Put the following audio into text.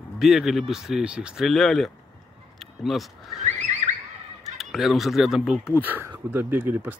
Бегали быстрее всех, стреляли. У нас рядом с отрядом был путь, куда бегали постоянно.